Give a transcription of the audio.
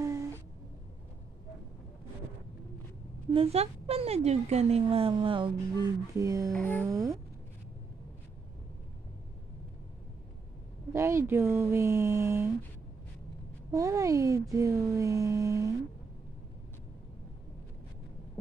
Nasakpan na jud ka ni Mama og video. What are you doing? What are you doing?